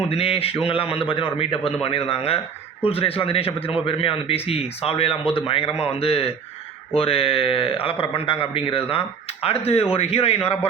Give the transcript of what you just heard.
தினேஷ் இவங்கெல்லாம் வந்து பார்த்தீங்கன்னா ஒரு மீட்டப் வந்து பண்ணியிருந்தாங்க. கூல் சுரேஷ்லாம் தினேஷை பற்றி ரொம்ப பெருமையாக வந்து பேசி சால்வேலாம் போட்டு பயங்கரமாக வந்து ஒரு அலப்பறை பண்ணிட்டாங்க அப்படிங்கிறது தான். அடுத்து ஒரு ஹீரோயின் வர.